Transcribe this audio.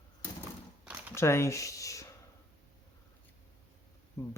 Część.